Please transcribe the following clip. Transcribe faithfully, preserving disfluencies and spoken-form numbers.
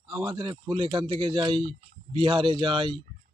আমাদের এই ফুল এখান থেকে যায়, বিহারে যায়।